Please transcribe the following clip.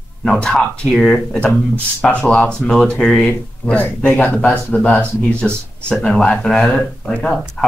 You know, top tier. It's a special ops military. Right. They got the best of the best, and he's just sitting there laughing at it. Like, oh, how